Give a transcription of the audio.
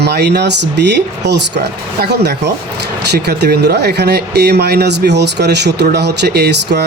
Minus B whole square. এখন দেখো শিক্ষার্থীবৃন্দুরা, এখানে এ minus B whole স্কোয়ারের সূত্রটা হচ্ছে এ স্কোয়ার।